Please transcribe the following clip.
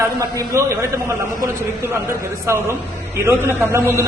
కాదు, మా టీంలో ఎవరైతే మమ్మల్ని నమ్ముకున్న వ్యక్తులు అందరూ గెలుస్తా ఉన్నారు. ఈ రోజున కళ్ళ ముందు.